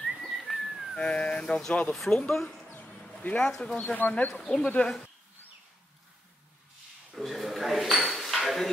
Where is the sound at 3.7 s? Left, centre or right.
Left.